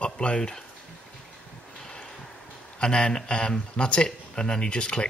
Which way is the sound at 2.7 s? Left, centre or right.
Left.